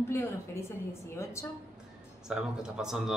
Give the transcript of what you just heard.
Cumple unos felices 18. Sabemos que estás pasando.